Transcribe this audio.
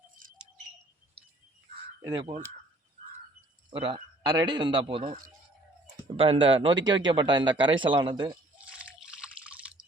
இதே போல் ஒரு அரை அடி இருந்தால் போதும். இப்போ இந்த நொதிக்க வைக்கப்பட்ட இந்த கரைசலானது.